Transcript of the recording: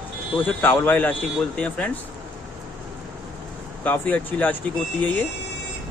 तो इसे टावल वाली इलास्टिक बोलते हैं फ्रेंड्स। काफ़ी अच्छी इलास्टिक होती है ये।